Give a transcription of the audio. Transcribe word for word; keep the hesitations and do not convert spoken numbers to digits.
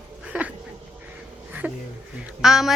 આ.